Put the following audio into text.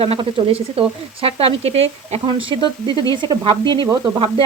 রান্না করতে চলে এসেছি। তো শাকটা আমি কেটে এখন সেদ্ধ দিতে দিয়েছি, একটা ভাপ দিয়ে নিব। তো ভাপ দিয়ে।